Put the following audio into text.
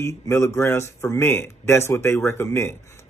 Milligrams for men. That's what they recommend.